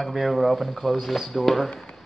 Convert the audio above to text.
Not going to be able to open and close this door.